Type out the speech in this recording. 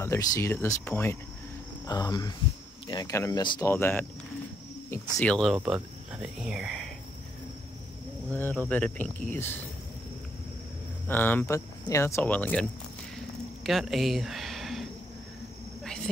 Their seed at this point. Yeah, I kind of missed all that. You can see a little bit of it here. A little bit of pinkies. But yeah, that's all well and good. Got a, I think.